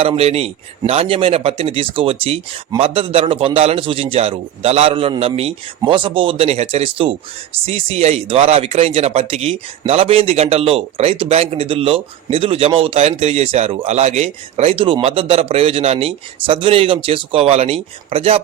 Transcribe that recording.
లేని నాణ్యమైన పత్తిని తీసుకువచ్చి మద్దతు ధరను పొందాలని సూచించారు. దళారులను నమ్మి మోసపోవద్దని హెచ్చరిస్తూ సిసిఐ ద్వారా విక్రయించిన పత్తికి 48 గంటల్లో రైతు బ్యాంకు నిధుల్లో నిధులు జమ అవుతాయని తెలియజేశారు. అలాగే రైతులు మద్దతు ధర ప్రయోజనాన్ని సద్వినియోగం చేసుకోవాలని ప్రజా.